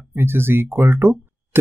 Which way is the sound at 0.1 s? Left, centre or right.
Right.